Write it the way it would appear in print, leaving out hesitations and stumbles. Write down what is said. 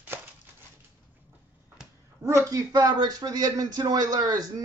Rookie fabrics for the Edmonton Oilers,